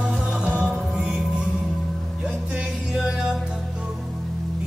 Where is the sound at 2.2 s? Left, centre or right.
Centre.